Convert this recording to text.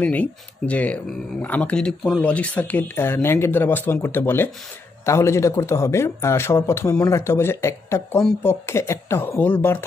নেই যে আমাকে যদি কোনো logic circuit NAND gate দ্বারা বাস্তবায়ন করতে বলে, তাহলে যেটা করতে হবে, সবার প্রথমে মনে রাখতে হবে যে একটা কমপক্ষে একটা হোল বার।